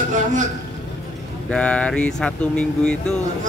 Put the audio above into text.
Dari satu minggu itu.